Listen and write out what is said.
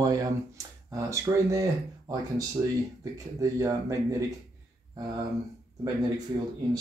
My screen there, I can see the magnetic field.